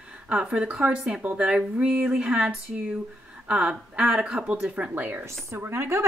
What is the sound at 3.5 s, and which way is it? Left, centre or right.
Speech, centre.